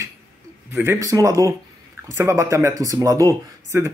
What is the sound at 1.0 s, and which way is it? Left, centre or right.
Speech, right.